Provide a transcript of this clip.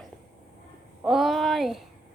โอ้ย